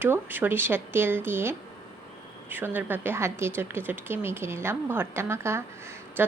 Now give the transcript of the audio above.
একটু সরিষার তেল দিয়ে সুন্দরভাবে হাত দিয়ে চটকে চটকে মেখে নিলাম। ভর্তা মাখা।